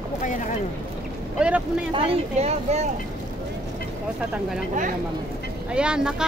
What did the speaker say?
Ko kaya na ano. O, irap mo na yan. Ay, bel, bel. Tapos tatanggalan ko na lang mamaya. Ayan, naka.